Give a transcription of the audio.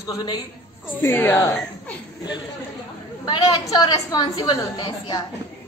किसको सुनेगी? सीआर। बड़े अच्छे और रेस्पॉन्सिबल होते हैं सीआर।